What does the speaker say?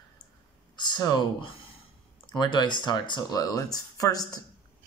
So, where do I start? So let's first.